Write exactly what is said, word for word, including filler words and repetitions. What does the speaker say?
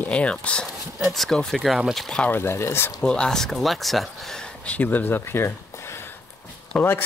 Amps. Let's go figure out how much power that is. We'll ask Alexa. She lives up here. Alexa,